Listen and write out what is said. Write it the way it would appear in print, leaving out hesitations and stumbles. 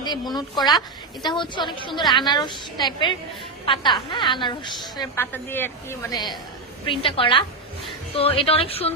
দিয়ে বুনট করা। এটা হচ্ছে অনেক সুন্দর আনারস টাইপের পাতা, হ্যাঁ, আনারসের পাতা দিয়ে আর কি মানে প্রিন্টটা করা। তো এটা অনেক সুন্দর।